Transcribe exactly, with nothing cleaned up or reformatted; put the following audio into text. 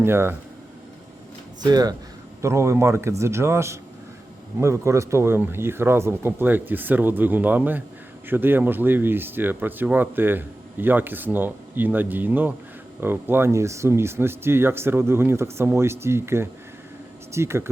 Це торговий маркет Z G H. Ми використовуємо їх разом в комплекті з серводвигунами, що дає можливість працювати якісно і надійно в плані сумісності як серводвигунів, так і самої стійки. Стійка.